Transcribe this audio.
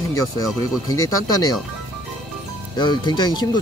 생겼어요. 그리고 굉장히 단단해요. 굉장히 힘도